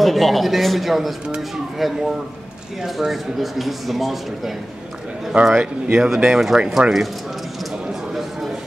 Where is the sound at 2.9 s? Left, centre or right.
Centre.